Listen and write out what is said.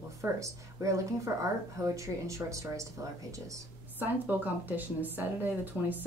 April 1st. We are looking for art, poetry, and short stories to fill our pages. Science Bowl competition is Saturday the 26th.